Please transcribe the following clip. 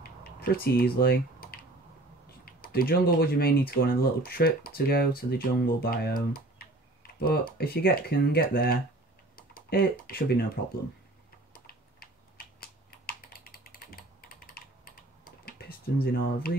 pretty easily. The jungle wood, you may need to go on a little trip to go to the jungle biome, but if you can get there, it should be no problem. Put pistons in all of